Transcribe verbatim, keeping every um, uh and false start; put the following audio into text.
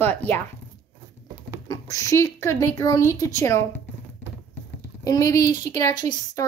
But yeah. She could make her own YouTube channel. And maybe she can actually start.